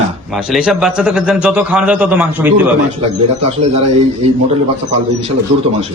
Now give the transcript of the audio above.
মাশাআল্লাহ, এইসব বাচ্চা তো যত খাওয়ানো যায় তত মাংস বৃদ্ধি পাবে। মাংস লাগবে। এটা তো আসলে যারা এই মডেলের বাচ্চা পালবে ইনশাআল্লাহ দ্রুত মাংস।